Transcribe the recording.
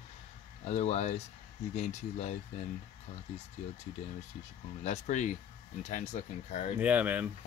Otherwise, you gain 2 life and Cothies deal 2 damage to each opponent. That's pretty intense looking card. Yeah, man.